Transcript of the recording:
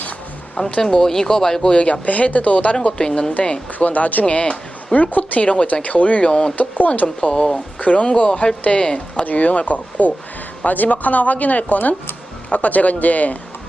아무튼 뭐 이거 말고 여기 앞에 헤드도 다른 것도 있는데 그건 나중에 울코트 이런 거 있잖아요. 겨울용 두꺼운 점퍼 그런 거 할 때 아주 유용할 것 같고, 마지막 하나 확인할 거는 아까 제가 이제